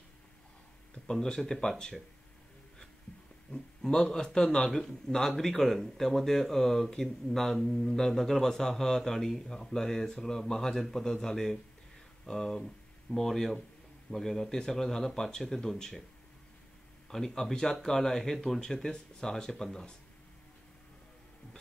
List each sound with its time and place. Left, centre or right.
1.1 s speech: centre
3.5 s speech: left
3.8 s speech: centre
17.1 s speech: centre